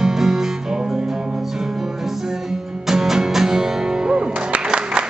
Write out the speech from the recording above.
Far beyond the turquoise sea.